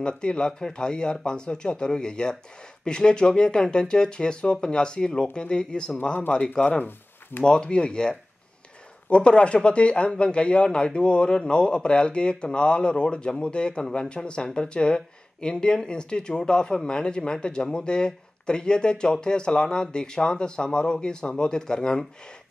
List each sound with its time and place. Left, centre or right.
0.0 s speech: left
0.5 s speech: centre